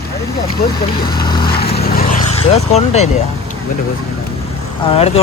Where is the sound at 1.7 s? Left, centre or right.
Left.